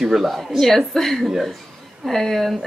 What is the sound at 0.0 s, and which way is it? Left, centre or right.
Speech, centre.